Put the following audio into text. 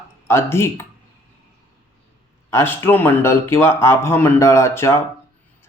अधिक ॲस्ट्रोमंडल किंवा आभामंडळाच्या.